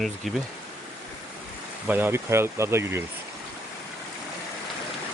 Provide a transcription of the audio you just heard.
Gördüğünüz gibi bayağı bir kayalıklarda yürüyoruz.